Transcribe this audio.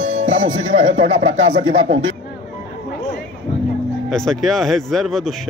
Para você que vai retornar para casa, que vai com Deus. Essa aqui é a reserva do